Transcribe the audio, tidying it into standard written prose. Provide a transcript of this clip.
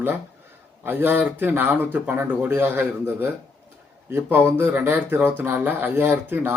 5412 கோடியாக இருந்தது. இப்போ வந்து 2024இல் 5400.